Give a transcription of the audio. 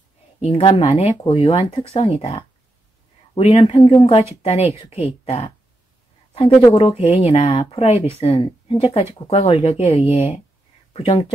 인간만의 고유한 특성이다. 우리는 평균과 집단에 익숙해 있다. 상대적으로 개인이나 private은 현재까지 국가 권력에 의해 부정적